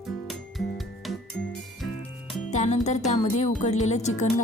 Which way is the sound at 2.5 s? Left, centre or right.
Left.